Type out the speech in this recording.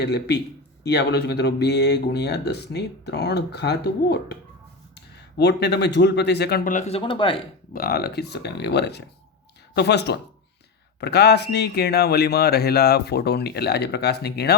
એટલે પી એ આપેલો છે મિત્રો 2 ગુણ્યા 10ની 3 ઘાત વોટ. વોટને તમે જૂલ પ્રતિ સેકન્ડ પણ લખી શકો ને ભાઈ, આ લખી જ શકે, વ્યવહાર છે. તો ફર્સ્ટ વન, પ્રકાશની કિરણાવલીમાં રહેલા ફોટોનની, એટલે આજે પ્રકાશની કિરણા.